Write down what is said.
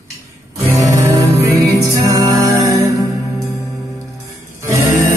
Every time.